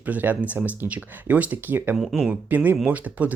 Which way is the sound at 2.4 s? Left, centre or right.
Right.